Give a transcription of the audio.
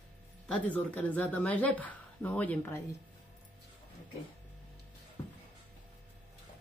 Tá desorganizada, mas epa, não olhem para aí. Ok.